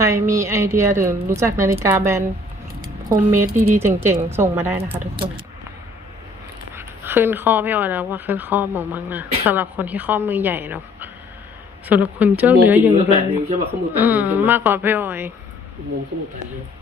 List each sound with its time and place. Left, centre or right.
0.1 s speech: centre
6.7 s speech: centre
13.1 s speech: right
13.9 s speech: centre